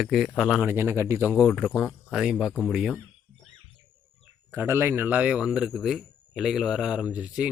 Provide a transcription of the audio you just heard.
அதெல்லாம் நினச்சேன்னா கட்டி தொங்க விட்டுருக்கோம், அதையும் பார்க்க முடியும். கடலை நல்லாவே வந்திருக்குது, இலைகள் வர ஆரம்பிச்சிருச்சு.